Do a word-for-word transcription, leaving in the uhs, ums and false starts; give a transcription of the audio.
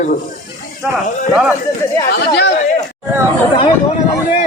चला.